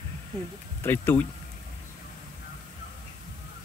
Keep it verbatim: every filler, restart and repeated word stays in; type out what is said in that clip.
ត្រីទូច។